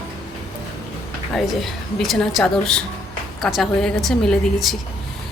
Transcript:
আর এই যে বিছানার চাদর কাঁচা হয়ে গেছে, মেলে দিয়েছি।